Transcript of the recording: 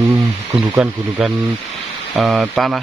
Gundukan-gundukan tanah.